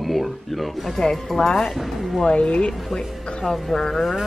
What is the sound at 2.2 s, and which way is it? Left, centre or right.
Speech, left.